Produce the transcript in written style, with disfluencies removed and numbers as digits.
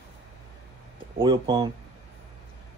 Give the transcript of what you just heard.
The oil pump.